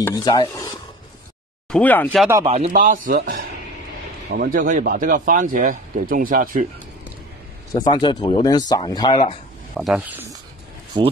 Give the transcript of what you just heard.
移栽。土壤加到80%，我们就可以把这个番茄给种下去。这番茄土有点散开了，把它扶。